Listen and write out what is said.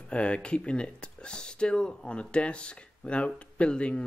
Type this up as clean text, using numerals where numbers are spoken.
keeping it still on a desk without building